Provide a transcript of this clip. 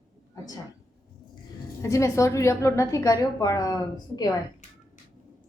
અચ્છા, હજી મેં short video upload નથી કર્યો, પણ શું કહેવાય.